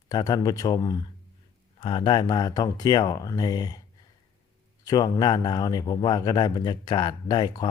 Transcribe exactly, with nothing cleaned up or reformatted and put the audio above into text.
ถ้าท่านผู้ชม ได้มาท่องเที่ยวใน ช่วงหน้าหนาวเนี่ยผมว่าก็ได้บรรยากาศได้ความ